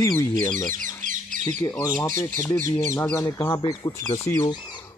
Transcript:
हुई है अंदर, ठीक है। और वहाँ पे खड्डे भी हैं, ना जाने कहाँ पे कुछ धसी हो।